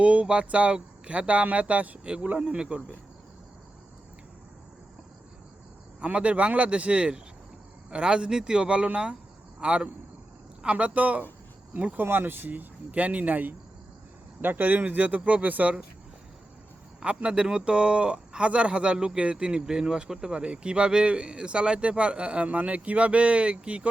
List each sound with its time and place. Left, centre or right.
0.0 s speech: right
2.5 s speech: right
6.1 s a man's voice: right
12.0 s speech: right
12.5 s speech: right
17.0 s speech: right